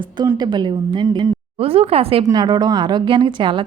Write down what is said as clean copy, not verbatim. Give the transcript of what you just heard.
వస్తూ ఉంటే భలే ఉందండి. రోజు కాసేపు నడవడం ఆరోగ్యానికి చాలా.